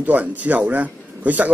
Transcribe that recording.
多人之後咧，佢塞咗。